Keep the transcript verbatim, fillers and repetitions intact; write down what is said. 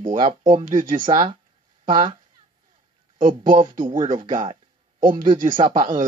Homme de Dieu sa pa above the word of God. Homme de Dieu sa pa.